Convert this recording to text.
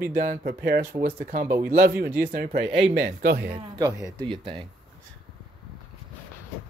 Be done. Prepare us for what's to come. But we love you. In Jesus' name we pray. Amen. Go ahead. Amen. Go ahead. Do your thing.